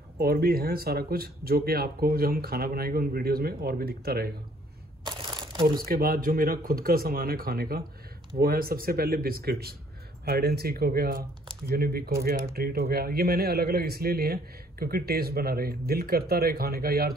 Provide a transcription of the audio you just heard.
और भी हैं सारा कुछ जो कि आपको जब हम खाना बनाएंगे उन वीडियोस में और भी दिखता रहेगा। और उसके बाद जो मेरा खुद का सामान है खाने का वो है सबसे पहले biscuits, hide and seek हो गया, यूनिबिक हो गया, ट्रीट हो गया। ये मैंने अलग अलग इसलिए लिए हैं क्योंकि टेस्ट बना रहे, दिल करता रहे खाने का यार।